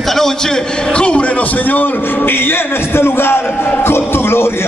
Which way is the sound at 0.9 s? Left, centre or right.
Left.